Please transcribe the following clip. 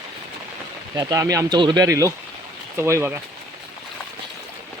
ते आता आम्ही आमच्या उर्ब्यार इलो. चवय बघा.